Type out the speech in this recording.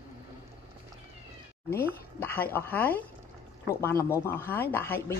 នេះដាក់ឲ្យអស់ហើយ ភ្លក់បានល្មមអស់ហើយ ដាក់ឲ្យប៊ី។